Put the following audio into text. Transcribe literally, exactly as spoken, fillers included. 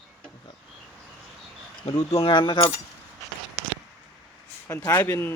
นะครับ มาดูตัวงานนะครับ คันท้ายเป็น